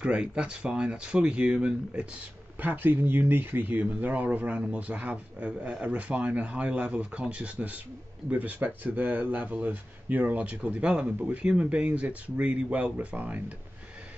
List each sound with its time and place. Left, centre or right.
0.0 s speech: centre